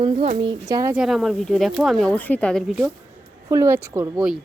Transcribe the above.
বন্ধু, আমি যারা যারা আমার ভিডিও দেখো, আমি অবশ্যই তাদের video full watch করবই।